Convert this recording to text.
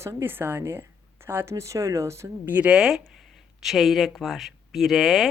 Bir saniye. Saatimiz şöyle olsun. 1'e çeyrek var. 1'e.